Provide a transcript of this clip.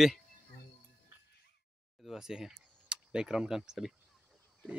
Etu ase background khan sabi.